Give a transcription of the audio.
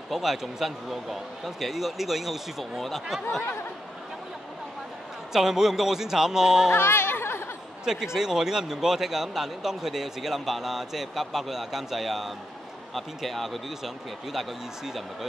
嗰個係仲辛苦嗰個。咁其實呢個已經好舒服，我覺得。有冇用到啊？就係冇用到我先慘咯。即係激死我，點解唔用嗰個 take 啊？咁但係當佢哋有自己諗法啦，即係包括啊監製啊、啊編劇啊，佢哋都想其實表達個意思就唔係嗰。